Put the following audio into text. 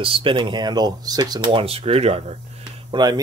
The spinning handle 6-in-1 screwdriver. What I mean